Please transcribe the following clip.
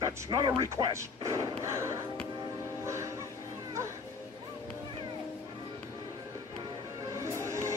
That's not a request.